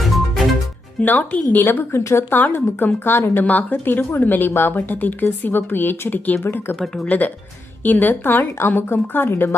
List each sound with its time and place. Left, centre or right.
1.0 s a woman's voice: left
6.7 s a woman's voice: centre